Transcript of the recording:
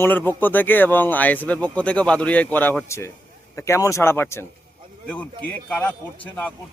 তৃণমূলের পক্ষ থেকে এবং আইএসএফ এর পক্ষ থেকে বাদুড়িয়ায় করা হচ্ছে, তা কেমন সাড়া পাচ্ছেন? দেখুন, কে কারা করছে না করছে।